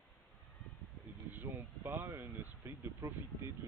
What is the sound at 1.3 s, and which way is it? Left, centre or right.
Speech, right.